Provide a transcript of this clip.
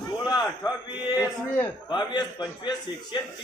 16, 18, 20, 22, 25, 130.